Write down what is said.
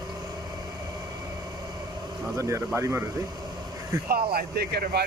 না জানি আরে বাড়ি মারে রে। ফালাই থেকে।